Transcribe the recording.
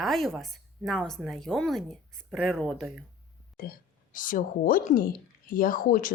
Вітаю вас на ознайомленні з природою. Сьогодні я хочу.